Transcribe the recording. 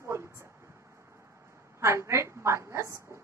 4 लिख सकते हैं। 100 माइनस 4।